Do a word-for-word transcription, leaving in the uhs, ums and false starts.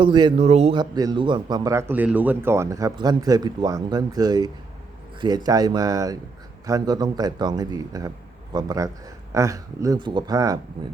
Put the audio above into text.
ต้องเรียนรู้ครับเรียนรู้ก่อนความรักเรียนรู้กันก่อนนะครับ ท่านเคยผิดหวัง ท่านเคย เสียใจมา ท่านก็ต้องไตร่ตรองให้ดีนะครับ ความรักอ่ะเรื่องสุขภาพ